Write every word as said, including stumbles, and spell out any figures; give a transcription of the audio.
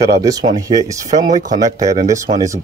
That this one here is firmly connected and this one is